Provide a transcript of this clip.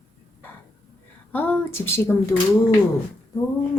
집시금도 너무.